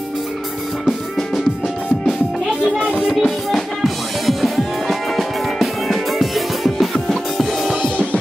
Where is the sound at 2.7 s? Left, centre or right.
Right.